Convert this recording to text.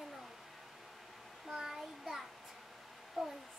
My dot toys.